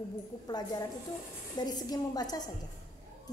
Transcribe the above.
Buku pelajaran itu dari segi membaca saja.